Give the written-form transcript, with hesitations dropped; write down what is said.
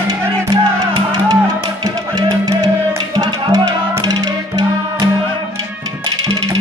कर जा, बचन भरे थे।